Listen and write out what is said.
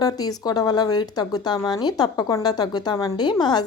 తీసుకోవడం వల్ల వెయిట్ తగ్గుతామని తప్పకుండా తగ్గుతామండి. మా